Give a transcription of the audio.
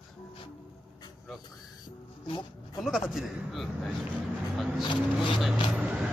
6。もうこの形でいい？うん、大丈夫。8。もう2回。